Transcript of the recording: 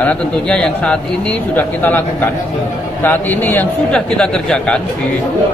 Karena tentunya yang saat ini sudah kita lakukan, saat ini yang sudah kita kerjakan di